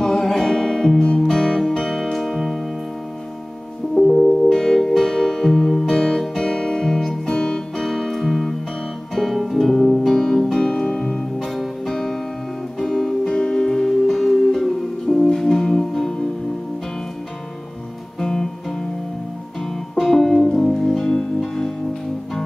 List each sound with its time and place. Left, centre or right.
0.0 s music: centre
2.1 s music: centre
3.9 s music: centre
10.9 s music: centre
11.3 s music: centre
18.2 s music: centre
19.6 s music: centre